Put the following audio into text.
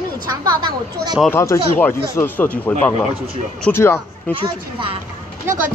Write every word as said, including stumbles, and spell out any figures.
女强暴犯，我坐在。然后他这句话已经涉涉及诽谤了。出去啊！出去啊！你出去。警察，那个。